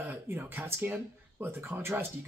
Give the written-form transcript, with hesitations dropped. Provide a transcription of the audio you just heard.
CAT scan with the contrast, you